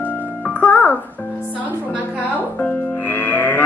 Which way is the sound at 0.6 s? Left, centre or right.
Centre.